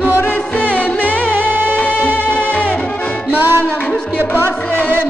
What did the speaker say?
Χώρεσέ με, μάνα μου σκεπάσε.